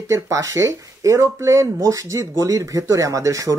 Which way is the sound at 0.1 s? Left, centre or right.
Right.